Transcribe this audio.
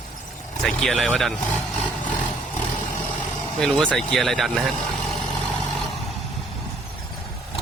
ใส่เกียร์อะไรวะดัน ไม่รู้ว่าใส่เกียร์อะไรดันนะฮะ